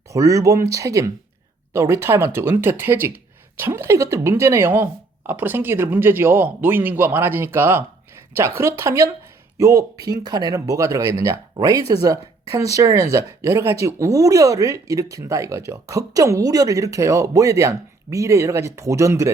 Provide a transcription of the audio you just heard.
돌봄 책임, 또 retirement, 은퇴 퇴직. 전부 다 이것들 문제네요. 앞으로 생기게 될 문제지요. 노인 인구가 많아지니까. 자, 그렇다면 요 빈칸에는 뭐가 들어가겠느냐? raises concerns, 여러 가지 우려를 일으킨다 이거죠. 걱정, 우려를 일으켜요. 뭐에 대한? 미래 여러 가지 도전들에.